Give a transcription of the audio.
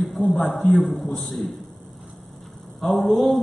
E combativo conselho. Ao longo